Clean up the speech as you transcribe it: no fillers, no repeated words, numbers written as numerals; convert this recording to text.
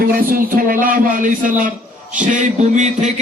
রাসূল সাল্লাল্লাহু আলাইহি সাল্লাম সেই ভূমি থেকে।